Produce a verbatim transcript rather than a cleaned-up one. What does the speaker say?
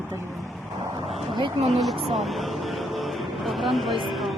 Батальйон. Гетьман Олександр. Погранвойска.